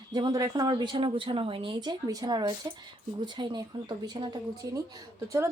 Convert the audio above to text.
যেমন ধরো এখন আমার বিছানা গুছানো হয়নি, এই যে বিছানা রয়েছে গুছাইনি এখন, তো বিছানাটা গুছিয়ে নিই। তো চলো।